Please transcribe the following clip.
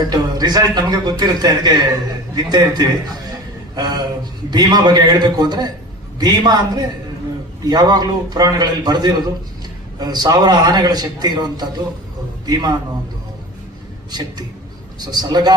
But result ನಮಗೆ ಗೊತ್ತಿರುತ್ತೆ, ಅದಕ್ಕೆ ನಿಂತೇ ಇರ್ತೀವಿ. ಭೀಮಾ ಬಗ್ಗೆ ಹೇಳಬೇಕು ಅಂದ್ರೆ, ಭೀಮಾ ಅಂದ್ರೆ ಯಾವಾಗಲೂ ಪುರಾಣಗಳಲ್ಲಿ ಬರೆದಿರೋದು 1000 ಆನೆಗಳ ಶಕ್ತಿ ಇರುವಂತದ್ದು ಭೀಮಾ ಅನ್ನೋ ಒಂದು ಶಕ್ತಿ. ಸೊ ಸಲಗ.